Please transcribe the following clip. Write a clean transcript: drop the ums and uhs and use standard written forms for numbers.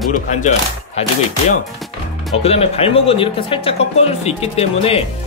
무릎 관절 가지고 있고요. 그 다음에 발목은 이렇게 살짝 꺾어줄 수 있기 때문에.